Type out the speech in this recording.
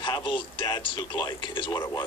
Pavel Datsyuk-like is what it was.